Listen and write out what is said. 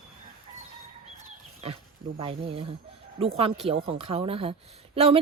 อ่ะดูใบนี่นะคะ ดูความเขียวของเขานะคะ เราไม่